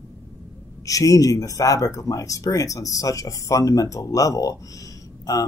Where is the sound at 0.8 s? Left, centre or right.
Left.